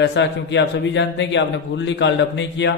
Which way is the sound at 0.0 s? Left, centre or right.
Left.